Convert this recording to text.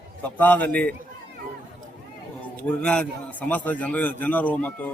ಸಪ್ತಾಹದಲ್ಲಿ ಊರಿನ ಸಮಸ್ತ ಜನರು ಮತ್ತು.